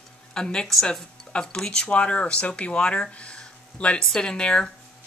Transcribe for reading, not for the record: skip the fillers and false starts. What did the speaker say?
A mix of bleach water or soapy water. Let it sit in there.